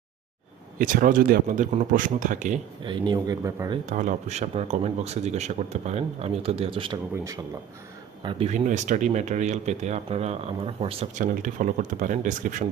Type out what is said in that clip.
এছাড়াও যদি আপনাদের কোনো প্রশ্ন থাকে এই নিয়োগের ব্যাপারে, তাহলে অবশ্যই আপনারা কমেন্ট বক্সে জিজ্ঞাসা করতে পারেন, আমি উত্তর দেওয়ার চেষ্টা করবো ইনশাল্লাহ। আর বিভিন্ন স্টাডি ম্যাটেরিয়াল পেতে আপনারা আমার হোয়াটসঅ্যাপ চ্যানেলটি ফলো করতে পারেন, ডেসক্রিপশন।